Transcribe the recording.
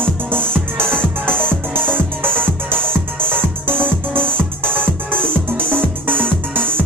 (no speech)